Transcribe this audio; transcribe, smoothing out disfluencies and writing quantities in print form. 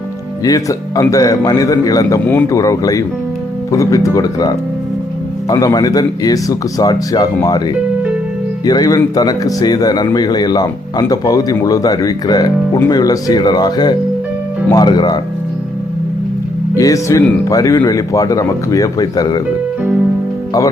இயேசு அந்த மனிதன் இழந்த 3 உறவுகளையும் புதுப்பித்துக் கொடுக்கிறார். அந்த மனிதன் இயேசுக்கு சாட்சியாக மாறி இறைவன் தனக்கு செய்த நன்மைகளை எல்லாம் அந்த பகுதி முழுவதும் அறிவிக்கிற உண்மையுள்ள சீடராக மாறுகிறார். இயேசுவின் பரிவின் வெளிப்பாடு நமக்கு வியப்பை தருகிறது. அவர்